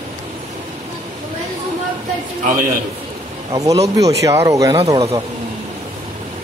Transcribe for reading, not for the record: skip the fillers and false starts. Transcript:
आ गए यार। अब वो लोग भी होशियार हो गए ना थोड़ा सा।